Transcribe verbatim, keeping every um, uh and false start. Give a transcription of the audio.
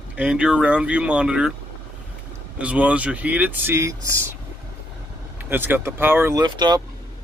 And your round view monitor, as well as your heated seats. It's got the power lift up.